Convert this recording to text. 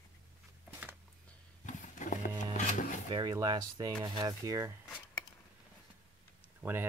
And the very last thing I have here, went ahead.